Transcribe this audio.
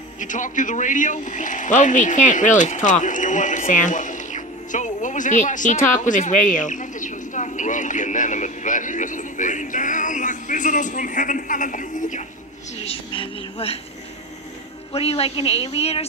You talk through the radio? Bumblebee can't really talk, Sam. So what was that last night? He talked with his radio. Throughout the inanimate vastness of space. Down like visitors from heaven, hallelujah. Visitors from heaven, what? What are you, like an alien or